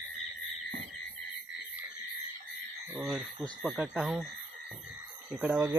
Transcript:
और कुछ पकड़ता हूँ केकड़ा वगैरह।